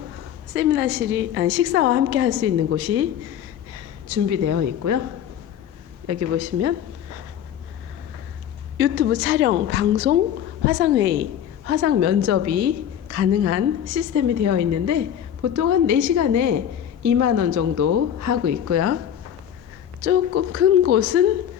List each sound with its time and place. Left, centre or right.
0.5 s a woman's voice: right
4.1 s a woman's voice: right
6.1 s a woman's voice: right
8.8 s a woman's voice: right
11.6 s a woman's voice: right
20.1 s a woman's voice: right